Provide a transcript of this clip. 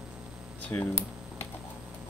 to.